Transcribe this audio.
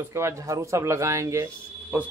उसके बाद झाड़ू सब लगाएंगे।